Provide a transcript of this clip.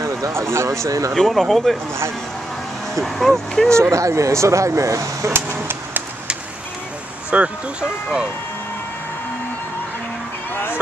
Of dog, you know what I'm saying? You want to hold it? I'm the hype man. I don't care. Show the hype man. Show the hype man. Sir. You do something? Oh.